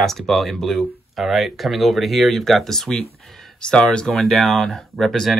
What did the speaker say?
Basketball in blue. All right, coming over to here, you've got the sweet stars going down, representing.